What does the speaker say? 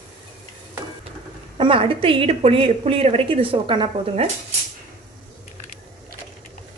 நம்ம அடுத்த ஈடு புளியிற வரைக்கும் இது சோக்கானா போதுங்க.